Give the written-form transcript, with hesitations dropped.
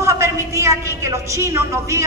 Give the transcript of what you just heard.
A permitir aquí que los chinos nos digan.